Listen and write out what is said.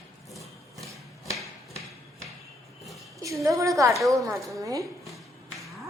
কি সুন্দর করে কাটো মা তুমি।